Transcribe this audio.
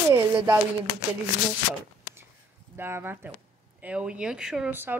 Ele é da linha do Therizinossauro da Mattel. É o Yangchuanossauro.